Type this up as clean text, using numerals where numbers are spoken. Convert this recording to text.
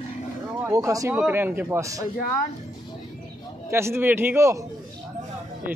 वो खसी बकरे हैं इनके पास। कैसी तबीयत, ठीक हो? ये।